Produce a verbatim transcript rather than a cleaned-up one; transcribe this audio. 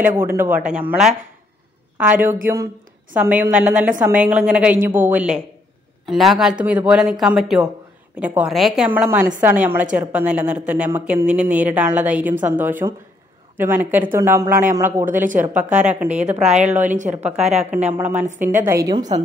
കൂടുണ്ട് പോട്ടെ, നമ്മളെ ആരോഗ്യവും സമയവും നല്ല നല്ല സമയങ്ങളിങ്ങനെ കഴിഞ്ഞു പോവല്ലേ. എല്ലാ കാലത്തും ഇതുപോലെ നിൽക്കാൻ പറ്റുമോ? പിന്നെ കുറേയൊക്കെ നമ്മളെ മനസ്സാണ് നമ്മളെ ചെറുപ്പം നിലനിർത്തേണ്ടത്. നമുക്ക് എന്തിനും നേരിടാനുള്ള ധൈര്യം സന്തോഷവും ഒരു മനക്കരുത്തുണ്ടാകുമ്പോഴാണ് നമ്മളെ കൂടുതൽ ചെറുപ്പക്കാരാക്കേണ്ടത്. ഏത് പ്രായമുള്ളവരും ചെറുപ്പക്കാരാക്കേണ്ടത് നമ്മളെ മനസ്സിന്റെ ധൈര്യവും സന്തോഷവും.